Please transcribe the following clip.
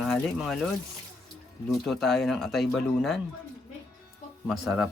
Tanghali mga lods. Luto tayo ng atay balunan. Masarap.